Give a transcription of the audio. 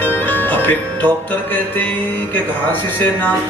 और फिर डॉक्टर कहते हैं कि घास इसे ना।